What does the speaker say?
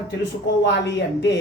తెలుసుకోవాలి అంటే.